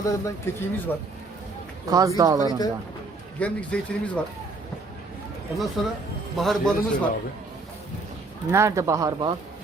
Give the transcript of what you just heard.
Dağlarından kekiğimiz var. Kaz Birinci Dağları'ndan. kalite Gemlik zeytinimiz var. Ondan sonra bahar balımız var. Nerede bahar bal?